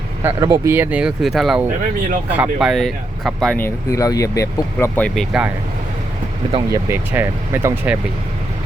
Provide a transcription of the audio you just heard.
ถ้าระบบ BS นี่ก็คือถ้าเรา แต่ไม่มีล็อกความเร็ว ขับไป เนี่ย ขับไปเนี่ยก็คือเราเหยียบเบรกปุ๊บเราปล่อยเบรกได้นะไม่ต้องเหยียบเบรกแช่ ไม่ต้องแช่เบรก